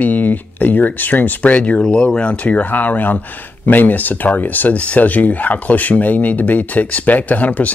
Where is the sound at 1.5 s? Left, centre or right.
Left.